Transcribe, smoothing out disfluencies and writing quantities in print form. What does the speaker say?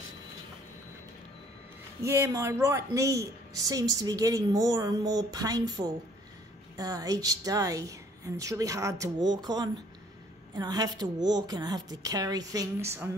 Yeah, my right knee seems to be getting more and more painful each day, and it's really hard to walk on, and I have to walk and I have to carry things. I'm